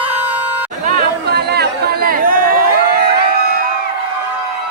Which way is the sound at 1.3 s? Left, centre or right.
Right.